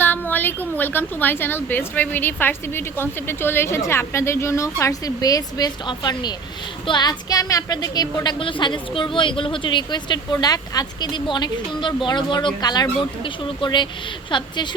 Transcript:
আসসালামু আলাইকুম, welcome to my channel Best Buy BD. Farsi beauty কনসেপ্টে চলে এসেছে আপনাদের জন্য ফার্সির best best offer নিয়ে। তো আজকে আমি আপনাদেরকে এই প্রোডাক্টগুলো সাজেস্ট করব। এগুলো হচ্ছে রিকোয়েস্টেড প্রোডাক্ট। আজকে দিব অনেক সুন্দর বড় বড় কালার বোর্ড থেকে শুরু করে সবচেয়ে।